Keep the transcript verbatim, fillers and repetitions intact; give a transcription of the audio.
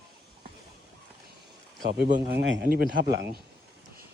เขาไปเบิ่งข้างใน อันนี้เป็นทับหลัง